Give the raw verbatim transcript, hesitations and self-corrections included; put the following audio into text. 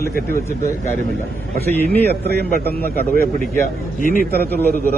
കെട്ടിവെച്ചിട്ട് കാര്യമില്ല. പക്ഷെ ഇനി എത്രയും പെട്ടെന്ന് കടുവയെ പിടിക്കുക, ഇനി ഇത്തരത്തിലുള്ളൊരു ദുരന്തം.